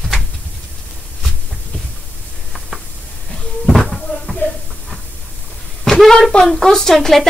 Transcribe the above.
Mejor pon cos chancleta.